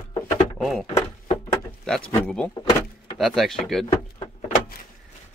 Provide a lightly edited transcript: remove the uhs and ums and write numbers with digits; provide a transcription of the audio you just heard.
Oh, that's movable. That's actually good.